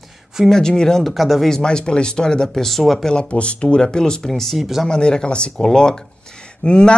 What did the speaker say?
Fui me admirando cada vez mais pela história da pessoa, pela postura, pelos princípios, a maneira que ela se coloca.